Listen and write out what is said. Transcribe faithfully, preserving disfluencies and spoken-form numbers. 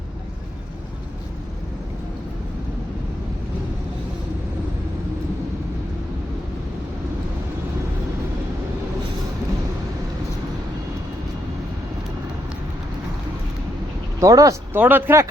તોડો તોડો જ ખરા.